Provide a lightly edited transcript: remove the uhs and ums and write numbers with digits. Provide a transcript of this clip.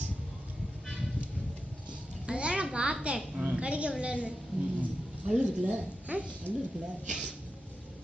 அதான் நான் பார்த்தேன், கடிக்க முடியலன்னு. பல்லு இருக்குல்ல? பல்லு இருக்குல்ல?